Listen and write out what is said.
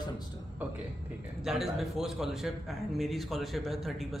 Semester. Okay, ठीक है। That is before scholarship and मेरी स्कॉलरशिप है 30%।